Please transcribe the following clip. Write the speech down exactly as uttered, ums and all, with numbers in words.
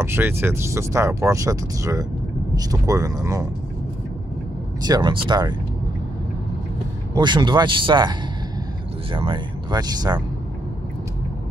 Планшете, это же все старое. Планшет — это же штуковина, ну, термин старый. В общем, два часа, друзья мои, два часа.